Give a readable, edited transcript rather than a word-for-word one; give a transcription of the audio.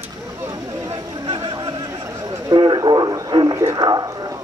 エールゴール準備ですか。